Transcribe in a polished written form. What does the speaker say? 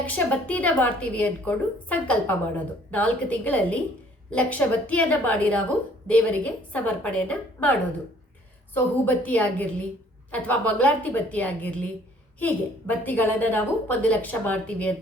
ಲಕ್ಷ ಬತ್ತಿನ ಮಾಡ್ತೀವಿ ಅಂದ್ಕೊಂಡು ಸಂಕಲ್ಪ ಮಾಡೋದು. 4 ತಿಂಗಳಲ್ಲಿ ಲಕ್ಷ ಬತ್ತಿಯನ್ನು ಮಾಡಿ ನಾವು ದೇವರಿಗೆ ಸಮರ್ಪಣೆಯನ್ನು ಮಾಡೋದು. ಸೊ ಹೂಬತ್ತಿ ಆಗಿರಲಿ ಅಥವಾ ಮಂಗಳಾರತಿ ಬತ್ತಿ ಆಗಿರಲಿ, ಹೀಗೆ ಬತ್ತಿಗಳನ್ನು ನಾವು 1 ಲಕ್ಷ ಮಾಡ್ತೀವಿ.